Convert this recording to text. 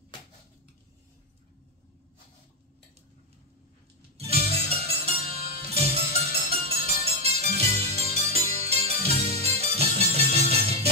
(no speech)